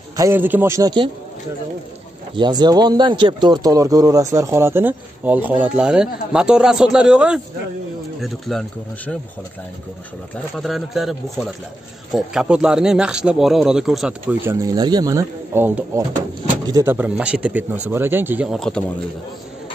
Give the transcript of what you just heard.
Qayerdagi mashina aka? Yozyovondan kelibdi o'rtoqlar, ko'raverasizlar holatini, old holatlari. Motor расход lari yo'q-a? Reduktorlarning ko'rinishi, bu holatlarning ko'rinishi holatlari, подрамник lari bu holatlar. Xo'p, kapotlarini ham yaxshilab ora-orada ko'rsatib qo'yganlarga mana oldi, orqa. Где-то bir mashina пятно si bor ekan, keyin orqa tomonida.